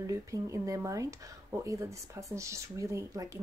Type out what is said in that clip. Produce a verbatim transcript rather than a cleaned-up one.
Looping in their mind, or either this person is just really like in